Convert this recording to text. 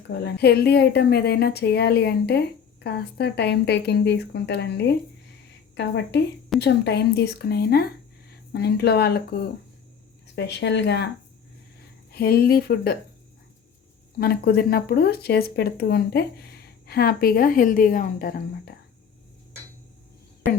Healthy item ఏదైనా చేయాలి అంటే కాస్త టైం టేకింగ్ తీసుకుంటుందండి. కాబట్టి కొంచెం టైం తీసుకుని అయినా మన ఇంట్లో వాళ్ళకు స్పెషల్గా హెల్దీ ఫుడ్ మనకు కుదిరినప్పుడు చేసి పెడుతూ ఉంటే హ్యాపీగా హెల్తీగా ఉంటారనమాట.